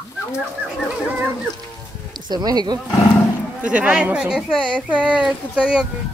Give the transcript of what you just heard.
Ese es México. Ese es famoso. Ese que usted dijo.